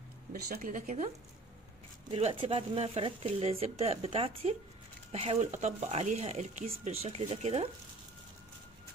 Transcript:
بالشكل ده كده. دلوقتي بعد ما فردت الزبدة بتاعتي بحاول أطبق عليها الكيس بالشكل ده كده.